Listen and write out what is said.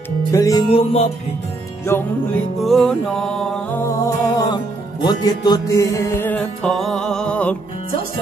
Thiaj li muaj mob phem zoo li ub no, ua tiag tuag tiag thov.